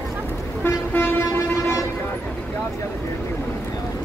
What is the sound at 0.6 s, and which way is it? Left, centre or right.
Toot, left.